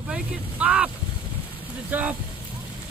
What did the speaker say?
Make it up to the top.